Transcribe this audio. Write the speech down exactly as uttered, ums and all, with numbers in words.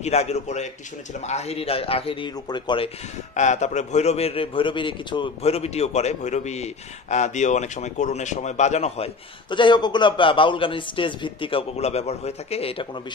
রাগের উপরে একটি শুনেছিলাম, আহেরি আহেরির উপরে করে, তারপরে ভৈরবের ভৈরবীর কিছু ভৈরবীটিও করে, ভৈরবী দিয়েও অনেক সময় করুণের সময় বাজানো হয়। তো যাই হোক, ওগুলো বাউল গানের স্টেজ ভিত্তিক ওগুলো ব্যবহার হয়ে থাকে, এটা কোনো।